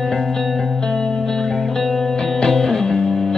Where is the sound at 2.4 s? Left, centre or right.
Centre.